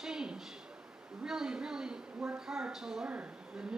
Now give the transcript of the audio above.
Change. Really, really work hard to learn the new.